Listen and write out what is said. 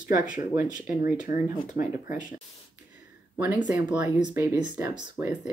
Structure, which in return helped my depression. One example I use Babysteps with